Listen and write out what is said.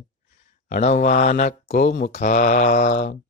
अणवानक्को मुखा।